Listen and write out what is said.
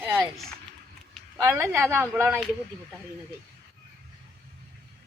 വെള്ളം ഇല്ലാതാകുമ്പോഴാണ് അതിന്റെ ബുദ്ധിമുട്ട് അറിയുന്നത്.